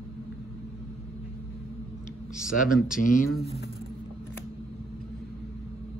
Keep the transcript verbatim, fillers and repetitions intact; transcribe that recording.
seventeen.